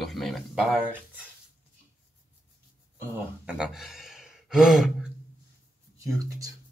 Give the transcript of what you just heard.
Nog mee mijn baard. Oh, en dan jukt.